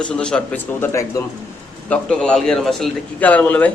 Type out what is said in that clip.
সুন্দর short piece কবুতরটা, একদম টকটক লাল গিয়ার। মাশাআল্লাহ, এটা কি কালার বলে ভাই?